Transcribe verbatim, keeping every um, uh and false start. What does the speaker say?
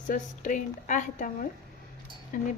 Trend आहे त्यामुळे. आणि.